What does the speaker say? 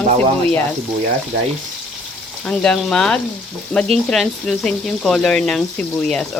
Bawang at saka sibuyas, guys. Hanggang maging translucent yung color ng sibuyas.